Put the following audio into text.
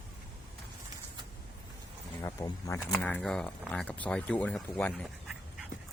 นี่ครับผมมาทำงานก็มากับซอยจุนะครับทุกวันเนี่ย